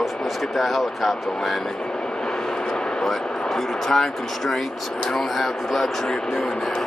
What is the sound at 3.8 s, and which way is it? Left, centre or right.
Speech, centre.